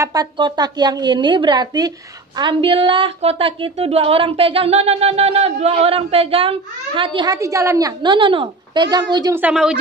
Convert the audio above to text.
Dapat kotak yang ini berarti ambillah kotak itu, dua orang pegang. No, no, no, no, no. Dua orang pegang. Hati-hati jalannya. No, no, no. Pegang ujung sama ujung.